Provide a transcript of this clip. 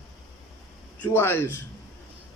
شو هاي؟